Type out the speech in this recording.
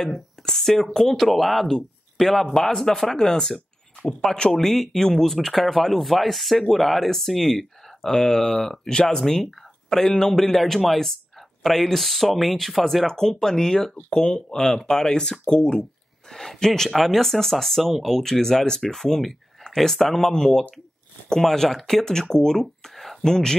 Ser controlado pela base da fragrância. O patchouli e o musgo de carvalho vai segurar esse jasmim para ele não brilhar demais, para ele somente fazer a companhia para esse couro. Gente, a minha sensação ao utilizar esse perfume é estar numa moto com uma jaqueta de couro num dia